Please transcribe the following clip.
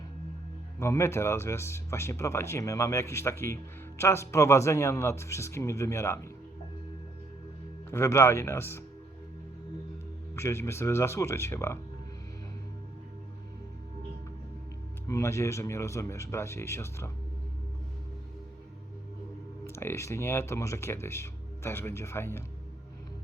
Bo my teraz, wiesz, właśnie prowadzimy. Mamy jakiś taki czas prowadzenia nad wszystkimi wymiarami. Wybrali nas. Musieliśmy sobie zasłużyć chyba. Mam nadzieję, że mnie rozumiesz, bracie i siostro. A jeśli nie, to może kiedyś. Też będzie fajnie.